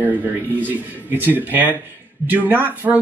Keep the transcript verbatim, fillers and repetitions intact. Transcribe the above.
Very, very easy. You can see the pan. Do not throw